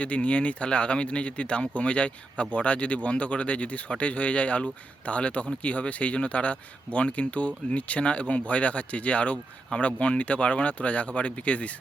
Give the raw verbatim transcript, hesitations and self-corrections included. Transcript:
যদি নিয়ে নিই, তাহলে আগামী দিনে যদি দাম কমে যায় বা বর্ডার যদি বন্ধ করে দেয়, যদি শর্টেজ হয়ে যায় আলু, তাহলে তখন কী হবে? সেই জন্য তারা বন্ড কিন্তু নিচ্ছে না এবং ভয় দেখাচ্ছে যে আরও আমরা বন্ড নিতে পারবো না, তোরা যাকে পারে বিকে দিস.